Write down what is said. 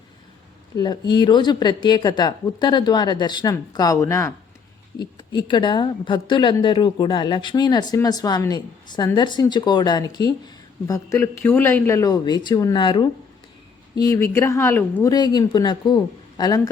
ఈరోజు ప్రత్యేకత ఉత్తర ద్వార దర్శనం కావున ఇక్కడ భక్తులందరూ కూడా లక్ష్మీ నరసింహస్వామిని సందర్శించుకోవడానికి భక్తులు క్యూ లైన్లలో వేచి ఉన్నారు. ఈ విగ్రహాలు ఊరేగింపునకు.